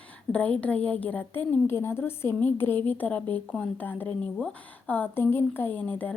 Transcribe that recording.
Dry dry ಆಗಿರುತ್ತೆ. ನಿಮಗೇನಾದರೂ semi gravy ಥರ ಬೇಕು ಅಂತ ಅಂದರೆ ನೀವು ತೆಂಗಿನಕಾಯಿ ಏನಿದೆ.